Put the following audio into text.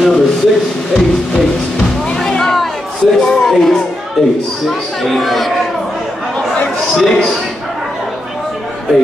Number 688. 688. 688. 6.